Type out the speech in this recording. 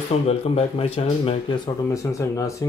दोस्तों, welcome back my channel. मैं KS automation से अविनाश सिंह।